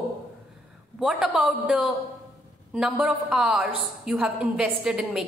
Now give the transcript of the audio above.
What about the number of hours you have invested in making?